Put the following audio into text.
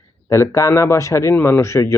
তাহলে কানা বা সারিন মানুষের জন্য।